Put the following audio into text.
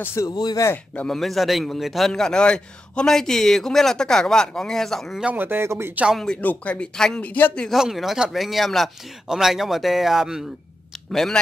Sự vui vẻ, đầm ấm bên gia đình và người thân các bạn ơi. Hôm nay thì không biết là tất cả các bạn có nghe giọng nhóc MT có bị trong, bị đục hay bị thanh, bị thiết gì không? Thì nói thật với anh em là hôm nay nhóc MT mấy hôm nay.